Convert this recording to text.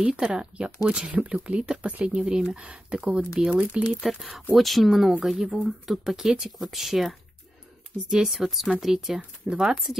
Глиттера. Я очень люблю глиттер в последнее время. Такой вот белый глиттер. Очень много его. Тут пакетик вообще. Здесь вот, смотрите, 20.